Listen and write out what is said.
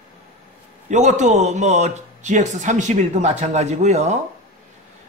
요것도 뭐 GX31도 마찬가지고요.